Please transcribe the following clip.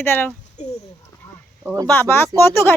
দাঁড়াও। বাবা কত।